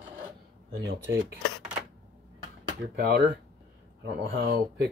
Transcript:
Then you'll take your powder. I don't know how